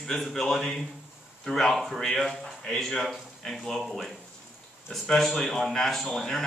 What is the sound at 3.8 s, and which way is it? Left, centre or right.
Speech, centre.